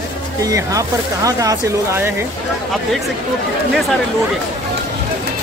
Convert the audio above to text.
कि यहाँ पर कहाँ कहाँ से लोग आए हैं। आप देख सकते हो कितने सारे लोग हैं।